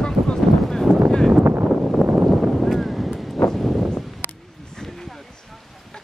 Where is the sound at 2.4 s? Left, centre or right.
Centre.